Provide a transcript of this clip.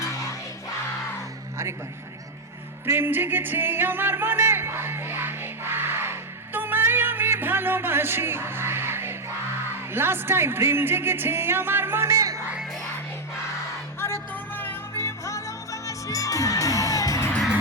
আরেকবার, প্রেম জেগেছে আমার মনে, তোমায় আমি ভালোবাসি। লাস্ট টাইম, প্রেম জেগেছে আমার মনে, আরে তোমায় আমি ভালোবাসি।